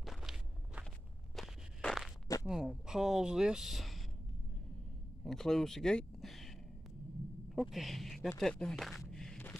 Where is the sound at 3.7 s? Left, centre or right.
Centre.